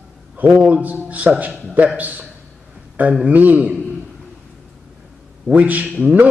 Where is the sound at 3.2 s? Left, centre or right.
Right.